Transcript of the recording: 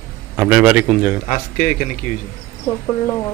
আপনার বাড়ি কোন জায়গায়? আজকে এখানে কি হয়েছে? গোকুলনগর।